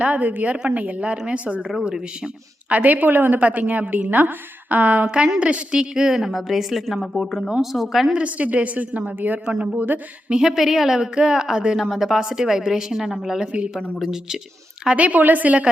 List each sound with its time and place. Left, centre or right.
0.0 s a woman's voice: right
1.8 s a woman's voice: centre
2.6 s a woman's voice: right
3.4 s a woman's voice: right
5.0 s a woman's voice: right
5.7 s a woman's voice: centre
6.1 s a woman's voice: centre
7.6 s a woman's voice: centre
8.1 s a woman's voice: right
10.2 s a woman's voice: centre
11.9 s a woman's voice: centre
14.9 s a woman's voice: right